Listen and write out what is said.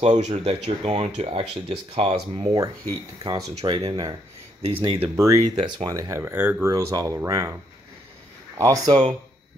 Closure that you're going to actually just cause more heat to concentrate in there. These need to breathe. That's why they have air grills all around. Also,